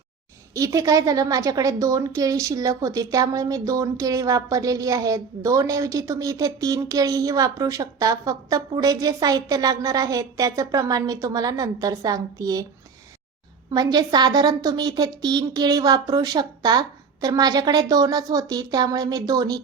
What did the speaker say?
इथे काय झालं, माझ्याकडे 2 केळी शिल्लक होती, त्यामुळे मी 2 केळी वापरलेली आहेत. 2 ऐवजी तुम्ही इथे 3 केळीही वापरू शकता. फक्त पुढे जे साहित्य लागणार आहे त्याचं प्रमाण मी तुम्हाला नंतर सांगतेय. म्हणजे साधारण तुम्ही इथे 3 केळी वापरू शकता. तर माझ्याकडे 2च होती, त्यामुळे मी दोन्ही.